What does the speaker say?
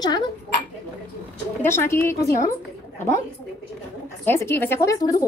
De água e deixar aqui cozinhando, tá bom? Essa aqui vai ser a cobertura do bolo.